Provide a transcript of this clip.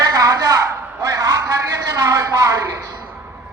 হাজার হয় হাত হারিয়েছে, না হয় পা হারিয়েছে।